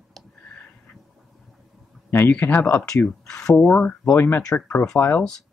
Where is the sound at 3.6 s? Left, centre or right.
Left.